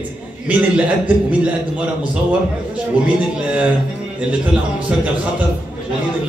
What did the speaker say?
مين اللي قدم ومين اللي قدم ورق مزور ومين اللي طلع مسجل خطر ومين اللي.